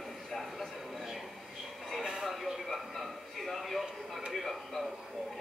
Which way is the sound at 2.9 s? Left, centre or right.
Centre.